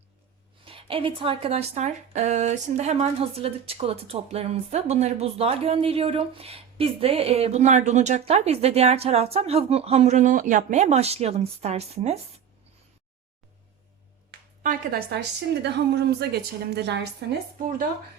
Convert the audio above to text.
Evet arkadaşlar, şimdi hemen hazırladık çikolata toplarımızı. Bunları buzluğa gönderiyorum. Biz de bunlar donacaklar. Biz de diğer taraftan hamurunu yapmaya başlayalım isterseniz. Arkadaşlar, şimdi de hamurumuza geçelim dilerseniz. Burada